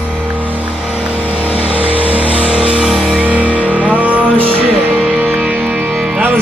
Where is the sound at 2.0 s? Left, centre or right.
Right.